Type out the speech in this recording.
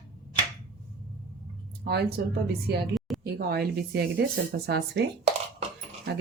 Oil ಸ್ವಲ್ಪ ಬಿಸಿಯಾಗಲಿ. ಈಗ oil ಬಿಸಿಯಾಗಿದೆ. ಸ್ವಲ್ಪ ಸಾಸಿವೆ, ಹಾಗೆ.